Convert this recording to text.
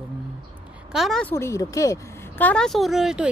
까라솔이 이렇게 까라솔을 또.